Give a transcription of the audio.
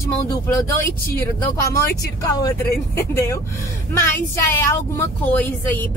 De mão dupla, eu dou e tiro, dou com a mão e tiro com a outra, entendeu? Mas já é alguma coisa aí.